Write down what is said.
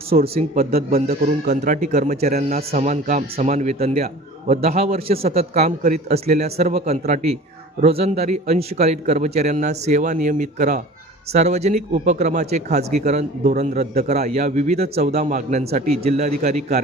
Sourcing पद्धत बंद करून कंत्राटी कर्मचाऱ्यांना समान काम समान वेतन द्या व 10 वर्ष सतत काम करीत असलेल्या सर्व कंत्राटी, रोजंदारी, अंशकालीन कर्मचाऱ्यांना सेवा नियमित करा, सार्वजनिक उपक्रमाचे खाजगीकरण धोरण रद्द करा, या विविध 14 मागण्यांसाठी जिल्हाधिकारी.